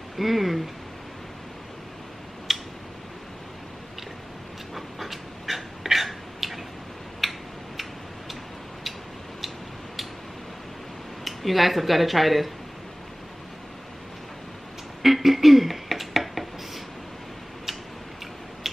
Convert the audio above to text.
You guys have got to try this.